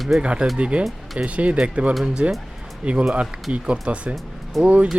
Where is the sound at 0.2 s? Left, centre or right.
Right.